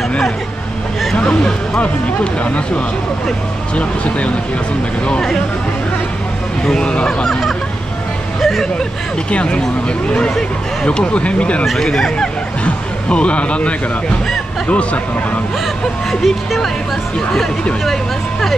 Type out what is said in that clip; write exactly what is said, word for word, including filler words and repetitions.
ね。なんかパースに行くって話はちらっとしてたような気がするんだけど、動画が上がんない。でケアンズもなんか予告編みたいなのだけで動画上がんないから、どうしちゃったのかなみたいな。生きてはいます。生きて生きてはいます。はい。